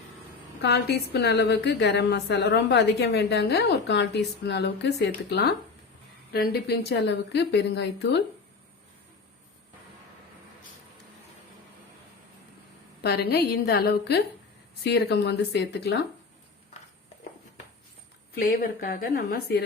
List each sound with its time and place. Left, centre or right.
0.6 s a woman's voice: left
13.0 s a woman's voice: left
18.3 s speech: left